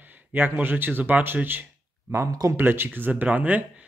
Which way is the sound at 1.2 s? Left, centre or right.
Right.